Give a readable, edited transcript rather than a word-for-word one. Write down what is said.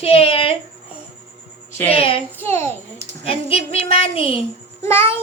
Share. Share. Share. And give me money. My.